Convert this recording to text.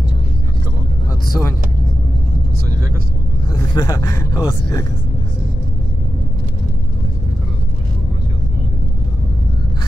От кого? От Sony. Sony Vegas? Да, Лас-Вегас.